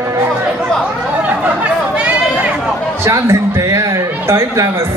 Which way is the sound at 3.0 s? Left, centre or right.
Right.